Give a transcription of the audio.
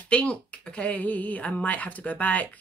Think, okay, I might have to go back.